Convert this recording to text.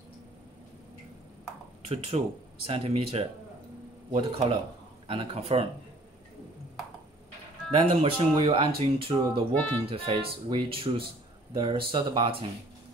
to 2 cm water column and confirm. Then the machine will enter into the working interface. We choose the third button.